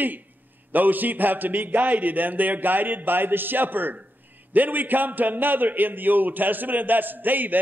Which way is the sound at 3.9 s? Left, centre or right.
Right.